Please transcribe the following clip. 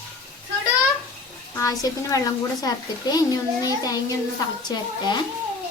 ആവശ്യത്തിന് വെള്ളം കൂടെ ചേർത്തിട്ട് ഇനി ഒന്ന് ഈ തേങ്ങ ഒന്ന് തിളച്ച് വരട്ടെ.